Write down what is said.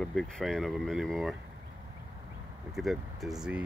A big fan of them anymore. Look at that disease.